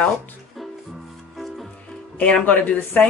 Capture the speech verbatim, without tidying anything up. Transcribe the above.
And I'm gonna do the same.